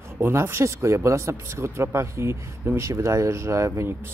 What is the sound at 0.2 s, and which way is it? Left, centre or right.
Speech, right.